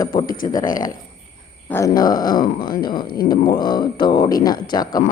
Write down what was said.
പൊട്ടിച്ചിതറുകയില്ല. അതിന് ഇതിന്റെ തോടിന് ചക്ക.